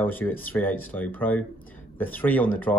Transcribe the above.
Tells you it's 3/8 low pro. The 3 on the drive.